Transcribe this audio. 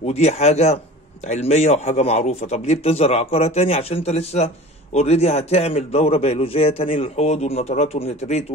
ودي حاجة علمية وحاجه معروفة. طب ليه بتظهر عقارة تاني؟ عشان انت لسه already هتعمل دوره بيولوجية تاني للحوض والنترات والنتريت.